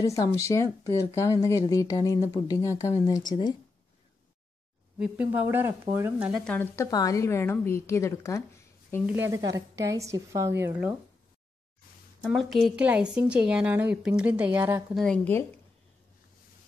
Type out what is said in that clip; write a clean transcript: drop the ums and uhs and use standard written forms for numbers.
ഒരു സംശയം തീർക്കാമെന്ന് കരുതിയിട്ടാണ് ഇന്ന് പുഡിംഗ് ആക്കാമെന്ന് വെച്ചത്. വിപ്പിംഗ് പൗഡർ എപ്പോഴും നല്ല തണുത്ത പാലിൽ വേണം ബീറ്റ് ചെയ്തെടുക്കാൻ, എങ്കിലേ അത് കറക്റ്റായി സ്റ്റിഫാവുകയുള്ളൂ. നമ്മൾ കേക്കിൽ ഐസിങ് ചെയ്യാനാണ് വിപ്പിംഗ് ക്രീം തയ്യാറാക്കുന്നതെങ്കിൽ.